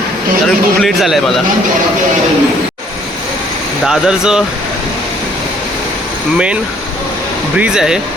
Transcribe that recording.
कारण खूप लेट झालं आहे मला. दादरचं मेन ब्रिज आहे.